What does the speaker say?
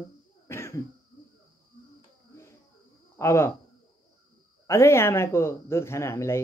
अब अझै आमाको दुध खान हामीलाई।